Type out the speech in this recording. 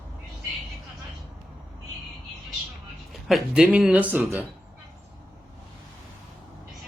%50 kadar bir iyileşme var. Ha, demin nasıldı?